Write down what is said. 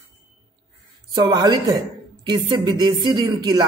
स्वाभाविक है कि इससे विदेशी ऋण की।